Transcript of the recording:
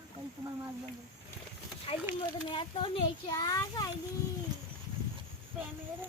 তোমার মাছ বলবো। আইডির মতন এত নেশা খাইনি। প্রেমের।